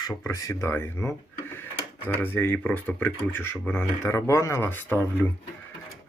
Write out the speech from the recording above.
Що просідає. Ну, зараз я її просто прикручу, щоб вона не тарабанила. Ставлю.